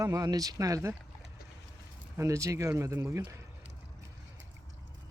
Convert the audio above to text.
Ama annecik nerede? Anneciği görmedim bugün.